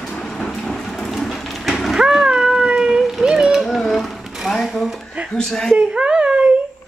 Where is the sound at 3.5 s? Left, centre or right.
Centre.